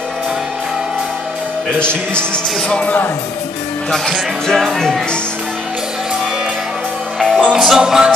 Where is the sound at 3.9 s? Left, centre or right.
Centre.